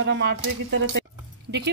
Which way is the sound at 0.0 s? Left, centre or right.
Right.